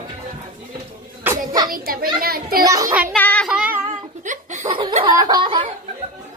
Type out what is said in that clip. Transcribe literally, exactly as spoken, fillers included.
Delete that right now. Delete. No, no.